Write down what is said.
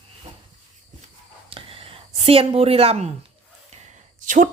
เซียนบุรีรัมย์ ชุด